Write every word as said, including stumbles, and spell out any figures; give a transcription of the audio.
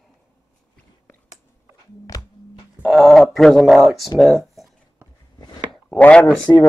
Uh, Prism Alex Smith. Wide receiver.